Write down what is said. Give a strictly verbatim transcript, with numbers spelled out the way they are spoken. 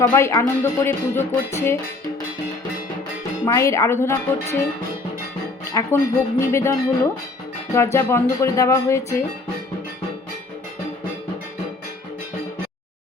সবাই আনন্দ করে পুজো করছে, মায়ের আরাধনা করছে। এখন ভোগ নিবেদন হলো, দরজা বন্ধ করে দেওয়া হয়েছে।